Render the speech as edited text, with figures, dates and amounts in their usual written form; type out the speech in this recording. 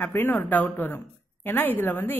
அப்படின்னு ஒரு டவுட் வரும். ஏன்னா இதில் வந்து